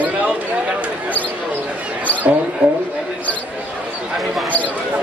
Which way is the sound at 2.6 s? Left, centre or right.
Right.